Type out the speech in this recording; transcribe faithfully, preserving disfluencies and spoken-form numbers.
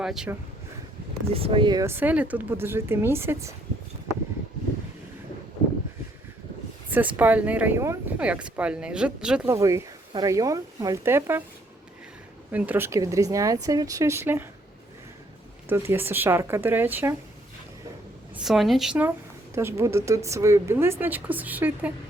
Бачу зі своєї оселі. Тут буду жити місяць. Це спальний район, ну як спальний, житловий район Мальтепе. Він трошки відрізняється від Шишлі. Тут є сушарка, до речі. Сонячно, тож буду тут свою білизничку сушити.